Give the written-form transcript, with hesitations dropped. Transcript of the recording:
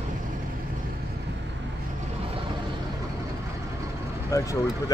Alright, so we put